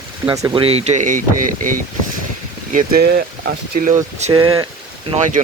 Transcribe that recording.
ক্লাসে পড়ি, এইটে এইটে এইট ইয়েতে আসছিল হচ্ছে 9 জন।